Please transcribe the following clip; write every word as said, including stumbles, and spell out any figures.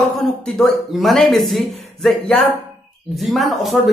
আকৰ্ষণ শক্তিটো ইমানেই বেছি যে ইয়াৰ যিমান ওচৰত।